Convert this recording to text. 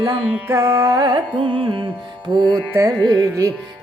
காக்கும் பூத்த விழி.